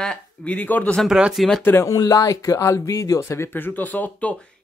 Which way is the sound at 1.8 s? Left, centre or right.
Left.